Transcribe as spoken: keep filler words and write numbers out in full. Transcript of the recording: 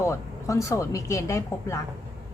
ด คนโสดมีเกณฑ์ได้พบรัก